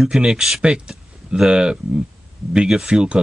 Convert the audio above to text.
You can expect the bigger fuel